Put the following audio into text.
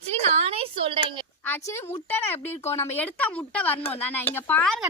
Actually நானே சொல்றேங்க. Actually முட்டை எப்படி இருக்கும், நம்ம எடுத்தா முட்டை வரணும் தானே. இங்க பாருங்க.